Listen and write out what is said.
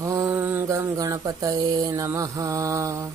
ॐ गं गणपतये नमः।